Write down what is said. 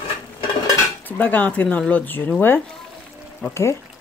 Tout bagay antre nan lòd yo, nou wè? Ok.